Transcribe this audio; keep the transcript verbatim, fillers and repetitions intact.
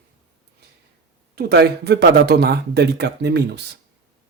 Tutaj wypada to na delikatny minus.